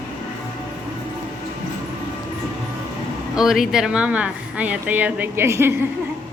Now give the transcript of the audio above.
और इधर મામા અહીંયા તૈયાર થઈ ગયા.